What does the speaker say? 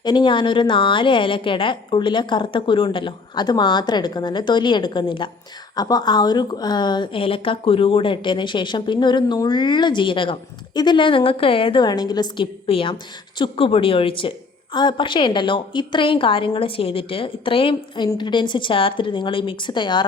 ഇനി ഞാനൊരു 4 ഏലക്കയുടെ ഉള്ളിലെ കറുത്ത കുരു ഉണ്ടല്ലോ, അത് മാത്രം എടുക്കുന്നുണ്ട്, തൊലി എടുക്കുന്നില്ല. അപ്പോൾ ആ ഒരു ഏലക്ക കുരു കൂടെ ഇട്ടതിന് ശേഷം പിന്നെ ഒരു നുള്ള് ജീരകം. ഇതിൽ നിങ്ങൾക്ക് ഏത് വേണമെങ്കിലും സ്കിപ്പ് ചെയ്യാം, ചുക്കുപൊടി ഒഴിച്ച്. പക്ഷേ ഉണ്ടല്ലോ, ഇത്രയും കാര്യങ്ങൾ ചെയ്തിട്ട് ഇത്രയും ഇൻഗ്രീഡിയൻസ് ചേർത്തിട്ട് നിങ്ങൾ ഈ മിക്സ്.